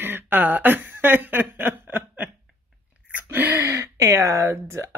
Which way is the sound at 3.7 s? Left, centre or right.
Right.